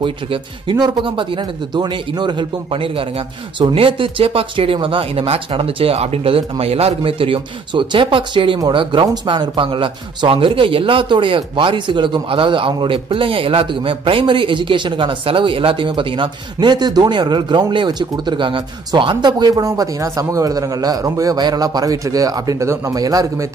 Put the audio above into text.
போயிட்டு இருக்கு. இன்னொரு பக்கம் பார்த்தீங்கன்னா நேற்று தோனி இன்னொரு ஹெல்ப்பும் பண்ணியிருக்காருங்க. ஸோ நேற்று சேப்பாக் ஸ்டேடியம்ல தான் இந்த மேட்ச் நடந்துச்சு அப்படின்றது நம்ம எல்லாருக்குமே தெரியும். ஸோ சேப்பாக் ஸ்டேடியமோட கிரவுண்ட்ஸ் மேன் இருப்பாங்கல்ல, ஸோ அங்க இருக்க எல்லாத்தோடைய வாரிசுகளுக்கும், அதாவது அவங்களுடைய பிள்ளைங்க எல்லாத்துக்குமே பிரைமரி எஜுகேஷனுக்கான செலவு எல்லாத்தையுமே பார்த்தீங்கன்னா நேற்று தோனி அவர்கள் கிரவுண்ட்லேயே வச்சு கொடுத்துருக்காங்க. ஸோ அந்த புகைப்படமும் பார்த்தீங்கன்னா சமூக வலைதளங்கள்ல ரொம்பவே வைரலா பரவிட்டு இருக்கு அப்படின்றதும் நம்ம எல்லாருக்குமே.